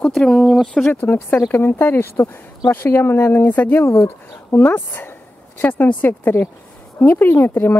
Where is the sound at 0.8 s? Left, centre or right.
Left.